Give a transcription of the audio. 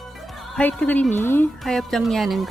화이트 그림이 하엽 정리하는.